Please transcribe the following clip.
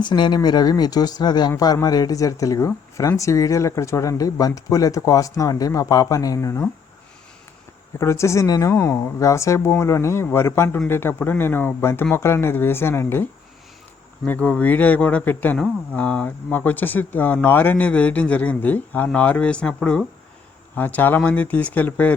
నేను మీ రవి, మీరు చూస్తున్నది young farmer A to Z Telugu. Friends, ఈ వీడియోలో ఇక్కడ చూడండి, బంతిపూలు అయితే కోస్తున్నామండి మా పాప నేను. ఇక్కడ వచ్చేసి నేను వ్యవసాయ భూమిలోని వరి పంట ఉండేటప్పుడు నేను బంతి మొక్కలు అనేది వేసానండి. మీకు వీడియో కూడా పెట్టాను. మాకు వచ్చేసి నారు అనేది వేయడం జరిగింది. ఆ నారు వేసినప్పుడు చాలామంది తీసుకెళ్ళిపోయారు.